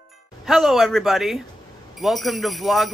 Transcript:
Hello, everybody. Welcome to Vlog.